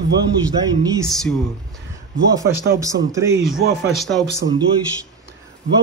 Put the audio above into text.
Vamos dar início. Vou afastar a opção 3, vou afastar a opção 2. Vamos.